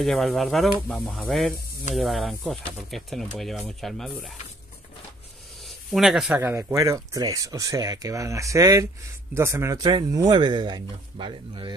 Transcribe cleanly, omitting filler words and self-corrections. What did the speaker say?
Lleva el bárbaro, vamos a ver, no lleva gran cosa, porque este no puede llevar mucha armadura. Una casaca de cuero, 3, o sea que van a ser 12 menos 3, 9 de daño, ¿vale? 9 de